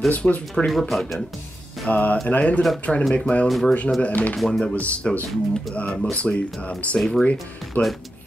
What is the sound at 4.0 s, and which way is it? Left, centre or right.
Speech, left.